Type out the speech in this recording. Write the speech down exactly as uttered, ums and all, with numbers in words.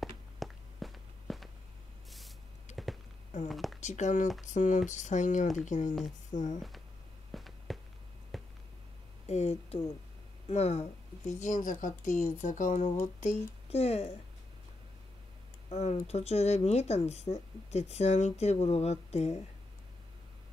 あの時間の都合上再現はできないんですが、えっとまあ美人坂っていう坂を登っていって、あの途中で見えたんですね。で、津波ってることがあって。